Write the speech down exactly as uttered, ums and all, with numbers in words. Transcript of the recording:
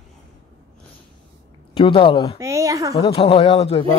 揪到了。没有。好像唐老鸭的嘴巴。